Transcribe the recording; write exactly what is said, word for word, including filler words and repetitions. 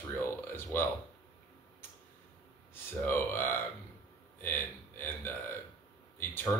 Real as well. So, um, and, and, uh, eternal.